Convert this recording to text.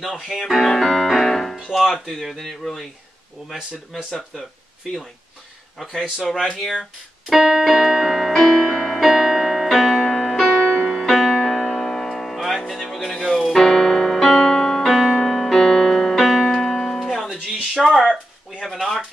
Don't hammer, don't plod through there, then it really will mess up the feeling. Okay, so right here. All right, and then we're going to go. Now on the G sharp, we have an octave.